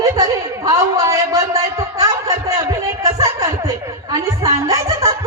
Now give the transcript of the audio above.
तरी भाऊ आहे, बंद आहे, तो काम करते, अभिनय कसा करते आणि सांगायचं.